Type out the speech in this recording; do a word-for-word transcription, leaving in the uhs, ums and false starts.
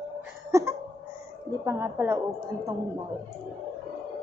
Hindi pa nga pala open tong mall.